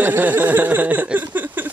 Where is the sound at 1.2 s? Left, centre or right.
Right.